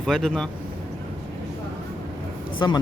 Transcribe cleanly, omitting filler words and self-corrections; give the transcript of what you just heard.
Введена саме.